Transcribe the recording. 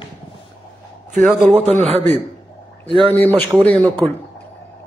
في هذا الوطن الحبيب، يعني مشكورين الكل.